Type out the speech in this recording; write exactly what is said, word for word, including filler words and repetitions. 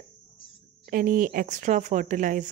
any extra fertilizer.